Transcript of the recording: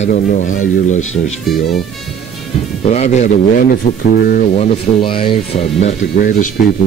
I don't know how your listeners feel, but I've had a wonderful career, a wonderful life. I've met the greatest people.